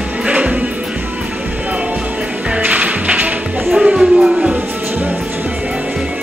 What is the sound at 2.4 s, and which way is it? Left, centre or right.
Music, right.